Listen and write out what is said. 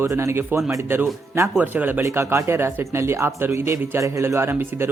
ಅವರು ನನಗೆ ಫೋನ್ ಮಾಡಿದ್ದರು. 4 ವರ್ಷಗಳ ಬಳಿಕ ಕಾಟೇರ ಸೆಟ್ನಲ್ಲಿ ಆಪ್ತರು ಇದೇ ವಿಚಾರ ಹೇಳಲು ಆರಂಭಿಸಿದರು.